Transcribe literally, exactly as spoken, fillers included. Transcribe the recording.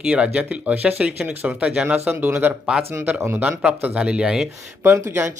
की राज्यातील अशा शैक्षणिक संस्था ज्यांना सन दोन हजार पाच नंतर अनुदान प्राप्त झालेले आहे, परंतु ज्यांची.